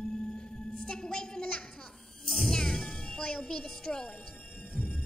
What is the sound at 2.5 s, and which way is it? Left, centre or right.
Music, left.